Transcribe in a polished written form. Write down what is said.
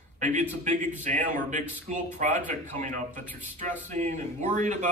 Maybe it's a big exam or a big school project coming up that you're stressing and worried about.